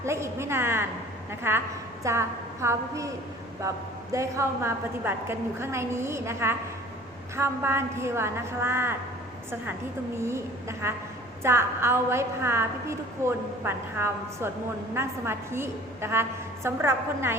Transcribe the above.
และอีกไม่นานนะคะ จะพาพี่ๆแบบได้เข้ามาปฏิบัติกันอยู่ข้างในนี้นะคะ ถ้ำบ้านเทวานคราชสถานที่ตรงนี้นะคะ จะเอาไว้พาพี่ๆทุกคนปั่นธรรมสวดมนต์นั่งสมาธินะคะสำหรับคนไหน